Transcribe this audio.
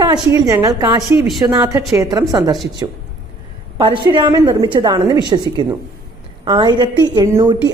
കാശിയിൽ ഞങ്ങൾ കാശി വിശ്വനാഥ ക്ഷേത്രം സന്ദർശിച്ചു. പരശുരാമൻ നിർമ്മിച്ചതാണെന്ന് വിശ്വസിക്കുന്നു. 1800.